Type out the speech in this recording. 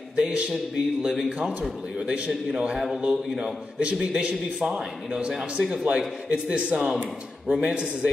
They should be living comfortably, or they should, you know, have a little, you know, they should be fine. You know what I'm saying? I'm sick of like, it's this romanticization.